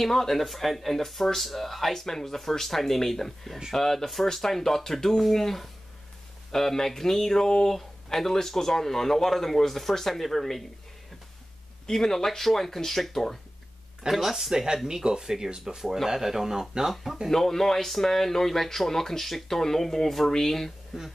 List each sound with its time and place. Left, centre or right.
0.0 s speech: centre
11.9 s speech: centre
14.1 s speech: centre
14.5 s speech: centre
17.3 s speech: centre
20.9 s speech: centre